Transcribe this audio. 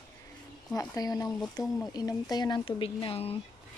Kuha tayo ng butong, mag-inom tayo ng tubig ng